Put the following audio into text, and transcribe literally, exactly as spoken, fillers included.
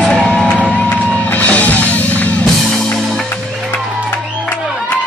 (no speech)